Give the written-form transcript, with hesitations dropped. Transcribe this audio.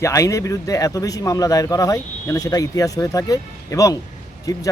যে আইনের বিরুদ্ধে এত বেশি মামলা দায়ের করা হয় যেন সেটা ইতিহাস হয়ে থাকে এবং চিফ।